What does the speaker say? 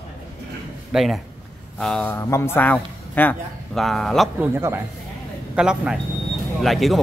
Đây nè, mâm sao ha, và lóc luôn nha các bạn. Cái lóc này là chỉ có một.